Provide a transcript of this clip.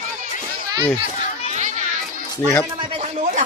นี่ครับ ทำไมไปทางนู้นล่ะ